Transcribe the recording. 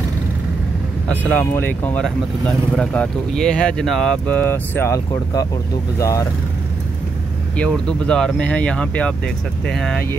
अस्सलाम वालेकुम वरहमतुल्लाहि वबरकातुहू। ये है जनाब सियालकोट का उर्दू बाज़ार। ये उर्दू बाज़ार में है। यहाँ पे आप देख सकते हैं ये।